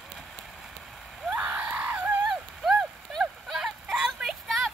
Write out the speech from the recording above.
Help me stop!